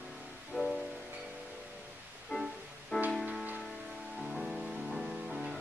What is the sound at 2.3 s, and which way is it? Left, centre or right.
Music, centre.